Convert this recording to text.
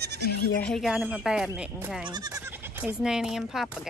Yeah, he got him a badminton game. His nanny and papa